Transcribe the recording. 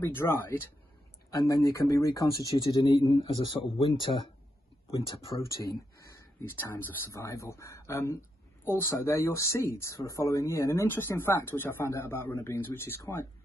Be dried, and then they can be reconstituted and eaten as a sort of winter protein, these times of survival. Also, they're your seeds for the following year. And an interesting fact which I found out about runner beans, which is quite